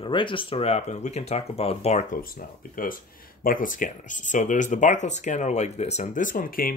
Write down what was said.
Register app, and we can talk about barcodes now, because barcode scanners. So there's the barcode scanner like this, and this one came